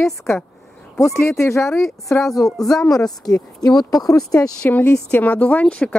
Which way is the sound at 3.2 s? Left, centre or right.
Left.